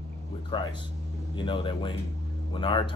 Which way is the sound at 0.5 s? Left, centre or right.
Centre.